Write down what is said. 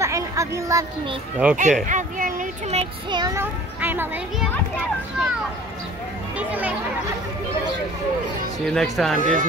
And if you loved me. Okay. And if you're new to my channel, I'm Olivia. That's Jacob. These are my parents. See you next time, Disney.